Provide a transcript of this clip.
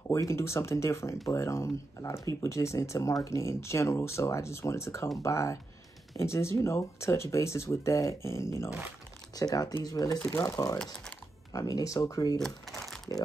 Or you can do something different. But a lot of people just into marketing in general. So I just wanted to come by and just, you know, touch bases with that and, you know, check out these Realistic Art cards. I mean, they so creative. They